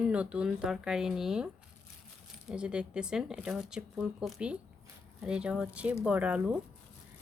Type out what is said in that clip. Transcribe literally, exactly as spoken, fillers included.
নতুন তরকারি নিয়ে। এই যে দেখতেছেন, এটা হচ্ছে ফুলকপি আর এটা হচ্ছে বড় আলু।